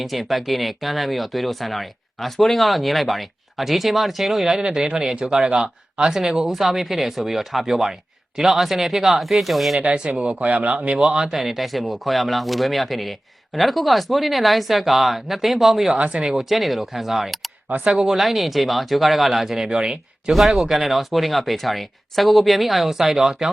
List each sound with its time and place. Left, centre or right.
0.0 s speech: centre
5.5 s speech: right
6.1 s speech: centre
9.8 s speech: right
10.4 s speech: right
10.8 s speech: right
11.3 s speech: centre
16.0 s speech: right
16.2 s speech: centre
19.8 s speech: centre
20.7 s speech: centre